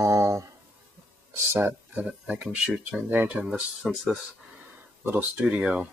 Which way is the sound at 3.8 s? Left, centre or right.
Centre.